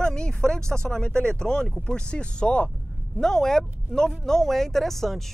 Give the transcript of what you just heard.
Para mim, freio de estacionamento eletrônico por si só não é interessante.